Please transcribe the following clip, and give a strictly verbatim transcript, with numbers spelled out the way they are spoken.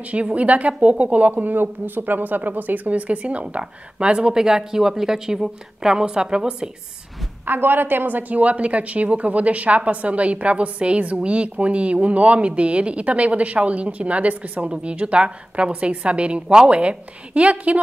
E daqui a pouco eu coloco no meu pulso pra mostrar pra vocês que eu não esqueci não, tá? Mas eu vou pegar aqui o aplicativo pra mostrar pra vocês. Agora temos aqui o aplicativo que eu vou deixar passando aí pra vocês o ícone, o nome dele, e também vou deixar o link na descrição do vídeo, tá? Pra vocês saberem qual é. E aqui no